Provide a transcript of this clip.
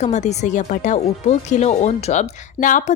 இறக்குமதி செய்யப்பட்ட உப்பு கிலோ ஒன்று 40.